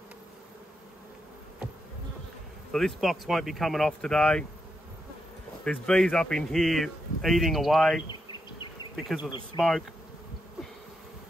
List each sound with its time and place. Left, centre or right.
2.7 s speech: centre
5.6 s speech: centre
8.1 s bee: centre
9.6 s speech: centre